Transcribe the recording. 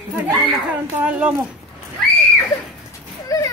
Ya me dejaron todo el lomo.